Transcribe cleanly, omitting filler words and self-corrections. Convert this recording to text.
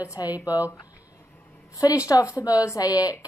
The table, finished off the mosaic.